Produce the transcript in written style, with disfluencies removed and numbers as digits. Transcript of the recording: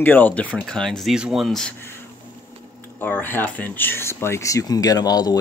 Can get all different kinds. These ones are half-inch spikes. You can get them all the way.